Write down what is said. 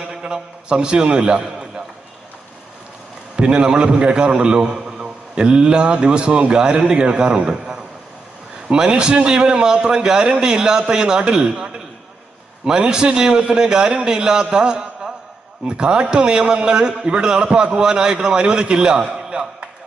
സംശയമൊന്നുമില്ല. പിന്നെ നമ്മളിപ്പം കേൾക്കാറുണ്ടല്ലോ, എല്ലാ ദിവസവും ഗ്യാരണ്ടി കേൾക്കാറുണ്ട്. മനുഷ്യൻ ജീവന് മാത്രം ഗ്യാരണ്ടി ഇല്ലാത്ത ഈ നാട്ടിൽ മനുഷ്യ ജീവിതത്തിന് ഗ്യാരണ്ടി ഇല്ലാത്ത കാട്ടു നിയമങ്ങൾ ഇവിടെ നടപ്പാക്കുവാനായിട്ട് നാം അനുവദിക്കില്ല.